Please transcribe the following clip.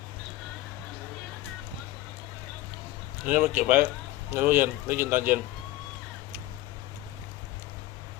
อันนี้มาเก็บไว้ในตู้เย็นได้กินตอนเย็น